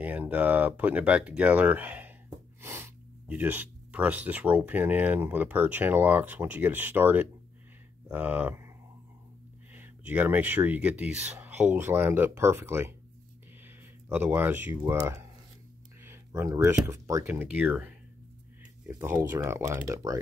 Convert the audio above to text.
And putting it back together, you just press this roll pin in with a pair of Channellocks once you get it started. But you got to make sure you get these holes lined up perfectly. Otherwise, you run the risk of breaking the gear if the holes are not lined up right.